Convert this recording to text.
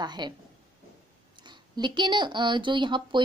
है। लेकिन जो यहाँ पोएम।